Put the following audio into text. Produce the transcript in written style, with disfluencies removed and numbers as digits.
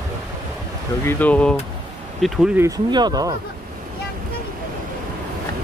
여기도 이 돌이 되게 신기하다.